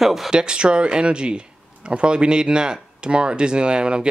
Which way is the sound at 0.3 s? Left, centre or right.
Right.